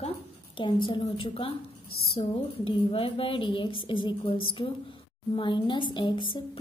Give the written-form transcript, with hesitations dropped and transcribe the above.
Cancel हो चुका। So dy by dx is equals to minus x।